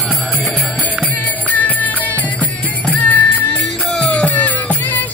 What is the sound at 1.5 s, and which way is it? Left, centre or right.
Music, left.